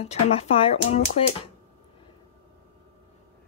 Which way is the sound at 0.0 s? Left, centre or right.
Left.